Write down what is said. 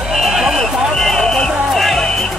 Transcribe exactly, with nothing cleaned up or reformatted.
Số mười sáu, số hai.